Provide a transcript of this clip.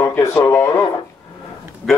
Կեսօրվա օրով։